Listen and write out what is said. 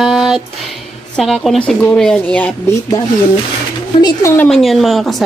At saka ko na siguro yan i-update dahil maliit lang naman yan mga.